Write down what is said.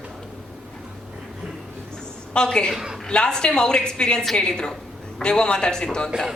Okay, last time ಅವ್ರ experience ಹೇಳಿದ್ರು, ದೆವ್ವ ಮಾತಾಡ್ಸಿತ್ತು ಅಂತ.